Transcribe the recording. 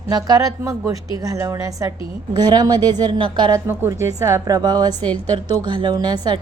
नकारात्मक गोष्टी घालवण्यासाठी, घरामध्ये जर नकारात्मक ऊर्जेचा प्रभाव असेल तर तो घालवण्यासाठी.